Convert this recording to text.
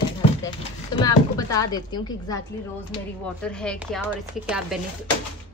ढंग से। तो मैं आपको बता देती हूँ कि exactly rosemary water है क्या और इसके क्या बेनिफिट।